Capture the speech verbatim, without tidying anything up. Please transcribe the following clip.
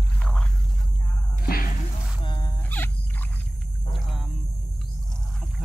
Không có uh, um,